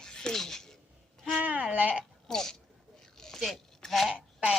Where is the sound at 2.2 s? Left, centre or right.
Centre.